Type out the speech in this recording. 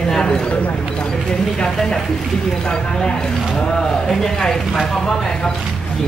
เป็นเพลงที่มีการเต้นแบบจริงๆจังๆครั้งแรกเลย เป็นยังไงหมายความว่าไงครับหญิง